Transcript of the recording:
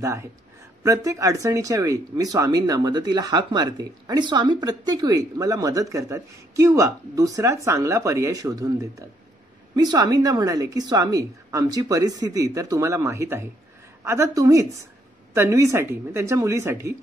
आहे. प्रत्येक अडचणीच्या वेळी मी स्वामींना मदतीला हाक मारते आणि स्वामी प्रत्येक वेळी मला मदत करतात किंवा दुसरा चांगला पर्याय शोधून देतात. मी स्वामींना म्हणाले की स्वामी, आमची परिस्थिती तर तुम्हाला माहीत आहे, आता तुम्हीच तन्वीसाठी म्हणजे त्यांच्या मुलीसाठी.